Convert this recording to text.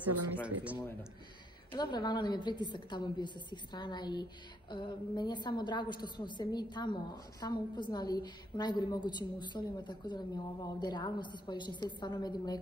Filmove, da. Dobro, malo nam je pritisak tamo bio sa svih strana i meni je samo drago što smo se mi tamo upoznali u najgorim mogućim uslovima, tako da nam je ova ovde realnost i spoljašnji svet stvarno med i mleko.